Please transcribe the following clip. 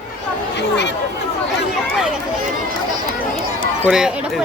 করে।